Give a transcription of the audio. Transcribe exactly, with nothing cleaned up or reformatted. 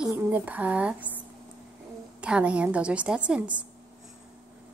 Eating the puffs. Callahan, those are Stetsons.